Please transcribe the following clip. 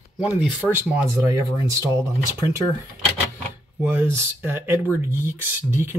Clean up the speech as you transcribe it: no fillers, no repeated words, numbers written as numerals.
One of the first mods that I ever installed on this printer was Edward Yeek's